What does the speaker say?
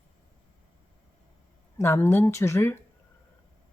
남는 줄을.